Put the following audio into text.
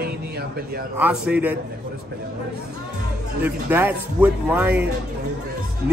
I say that if that's what Ryan